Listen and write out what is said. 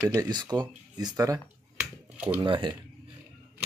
पहले इसको इस तरह खोलना है।